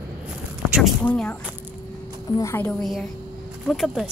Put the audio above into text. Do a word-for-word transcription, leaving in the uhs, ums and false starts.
Truck's pulling out. I'm gonna hide over here. Look at this.